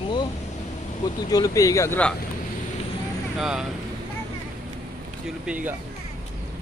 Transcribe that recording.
Pukul 7 lebih juga gerak. Ha. 7 lebih juga.